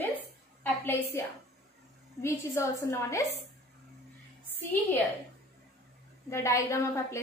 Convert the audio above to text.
Means Aplysia, which is also known as, see here the diagram of